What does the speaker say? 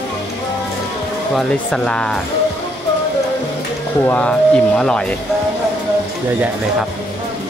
วลิศลา ครัวอิ่มอร่อย เยอะแยะเลยครับ